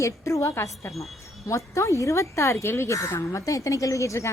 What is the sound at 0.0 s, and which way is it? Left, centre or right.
Speech, left.